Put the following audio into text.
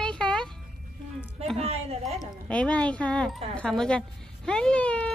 คะ บ๊ายบายเลยได้ บ๊ายบายค่ะขอมือกันฮัลโหล